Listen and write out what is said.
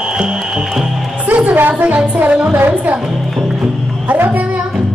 Sidste vers, ikke engang til, er der nogen, der ønsker? Er det okay med jer?